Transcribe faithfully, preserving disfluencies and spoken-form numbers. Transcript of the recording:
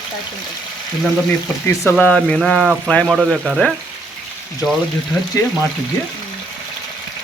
ಹಾಕಿನ್ರಿ. ಇಲ್ಲಾಂದ್ರೆ ನೀ ಪ್ರತಿ ಸಲ ಮೀನಾ ಫ್ರೈ ಮಾಡಬೇಕಾದ್ರೆ ಜೋಳದ ಹಿಟ್ಟು ಹಚ್ಚಿ ಮಾಡ್ತಿದ್ದಿ.